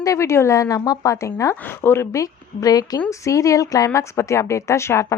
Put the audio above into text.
இந்த வீடியோவில் நம்ம பார்த்தீங்கன்னா ஒரு big braking serial climax பற்றி அப்டேட் தான் ஷேர் பண்ண.